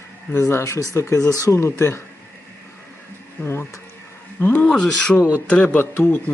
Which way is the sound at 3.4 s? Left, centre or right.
Left.